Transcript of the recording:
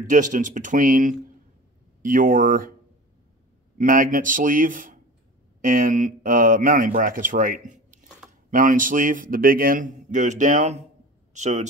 Distance between your magnet sleeve and mounting brackets right. Mounting sleeve, the big end goes down, so